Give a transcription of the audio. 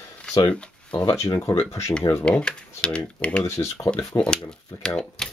So I've actually done quite a bit of pushing here as well. So although this is quite difficult, I'm going to flick out.